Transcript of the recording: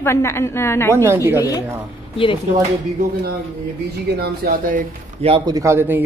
190 का दे रहे हैं, हाँ। ये उसके बाद ये बीगो के नाम, ये बीजी के नाम से आता है एक, ये आपको दिखा देते हैं।